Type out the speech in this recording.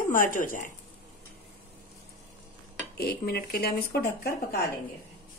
मर्ज हो जाए। 1 मिनट के लिए हम इसको ढककर पका लेंगे।